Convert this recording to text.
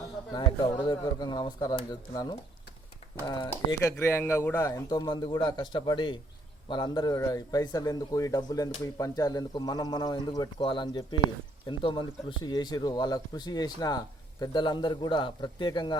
నా యొక్క హృదయపూర్వకంగా నమస్కారాలు చెప్తున్నాను. ఏకగ్రీయంగా కూడా ఎంతోమంది కూడా కష్టపడి వాళ్ళందరూ ఈ పైసలు ఎందుకు, ఈ డబ్బులు ఎందుకు, ఈ పంచాలు ఎందుకు, మనం ఎందుకు పెట్టుకోవాలని చెప్పి ఎంతోమంది కృషి చేసిర్రు. వాళ్ళ కృషి చేసిన పెద్దలందరూ కూడా ప్రత్యేకంగా.